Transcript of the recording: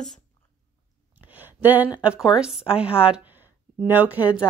Then, of course, I had no kids.